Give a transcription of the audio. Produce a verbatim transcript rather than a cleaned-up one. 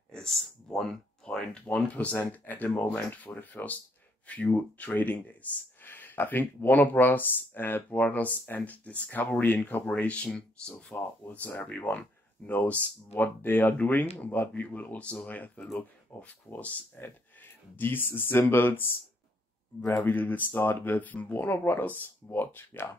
is one point one percent at the moment for the first few trading days. I think Warner Bros. Uh, Brothers and Discovery Incorporation, so far also everyone knows what they are doing, but we will also have a look, of course, at these symbols, where we will start with Warner Brothers, what, yeah,